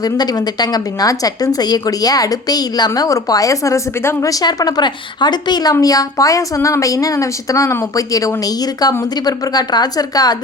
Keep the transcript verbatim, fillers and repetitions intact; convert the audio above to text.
விருந்தாடி வந்துட்டாங்க அப்படின்னா சட்டுன்னு செய்யக்கூடிய அடுப்பே இல்லாமல் ஒரு பாயாசம் ரெசிபி தான் உங்களை ஷேர் பண்ண போகிறேன். அடுப்பே இல்லாமையா பாயாசம்னா நம்ம என்னென்ன விஷயத்தெல்லாம் நம்ம போய் தேடுவோம். நெய் இருக்கா, முந்திரி பருப்பு இருக்கா, திராட்சை இருக்கா, அது.